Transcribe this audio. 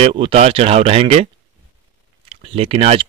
उतार चढ़ाव रहेंगे, लेकिन आज।